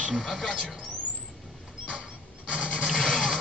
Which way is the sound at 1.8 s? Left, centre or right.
Right.